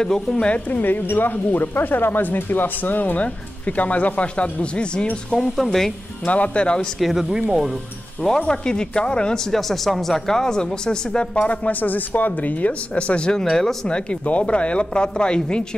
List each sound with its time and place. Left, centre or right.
0.0 s speech: centre
0.7 s speech: left
5.6 s speech: centre
6.2 s speech: left
7.0 s speech: centre
7.3 s speech: centre
8.2 s speech: centre
11.3 s speech: left
13.4 s speech: centre
13.8 s speech: left